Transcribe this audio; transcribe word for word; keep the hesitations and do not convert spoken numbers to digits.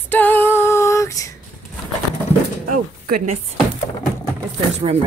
Stocked. Oh, goodness. Guess there's room.